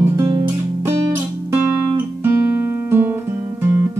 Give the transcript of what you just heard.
(no speech)